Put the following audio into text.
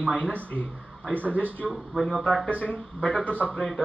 Minus A. I suggest you, when you are practicing, better to separate.